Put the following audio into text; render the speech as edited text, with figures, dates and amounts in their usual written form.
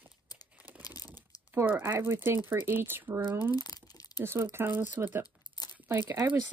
For, I would think, for each room. This one comes with the, like I was